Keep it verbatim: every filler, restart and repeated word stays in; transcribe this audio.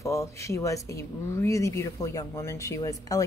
She was a really beautiful young woman. She was elegant.